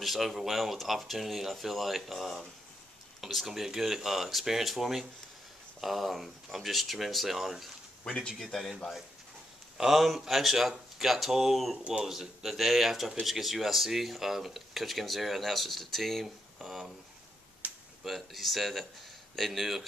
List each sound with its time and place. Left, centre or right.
0.0 s speech: centre
16.6 s speech: centre
17.6 s a sound: right
18.0 s speech: centre